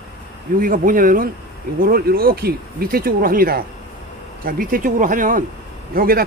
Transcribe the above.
여기가 뭐냐면은 요거를 이렇게 밑에 쪽으로 합니다. 자, 밑에 쪽으로 하면 여기다.